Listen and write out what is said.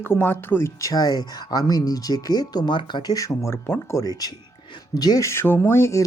একমাত্র ইচ্ছায় আমি নিজেকে তোমার কাছে সমর্পণ করেছি। যে সময়।